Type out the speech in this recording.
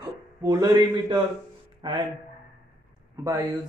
polarimeter and by using.